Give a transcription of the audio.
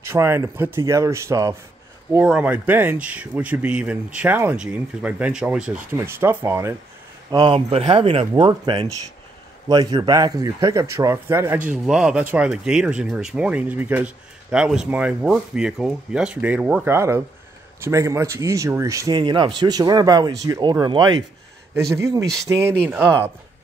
Trying to put together stuff, or on my bench, which would be even challenging because my bench always has too much stuff on it. But having a workbench like your back of your pickup truck, that I just love. That's why the Gator's in here this morning, is because that was my work vehicle yesterday to work out of, to make it much easier where you're standing up. See, what you learn about as you get older in life is if you can be standing up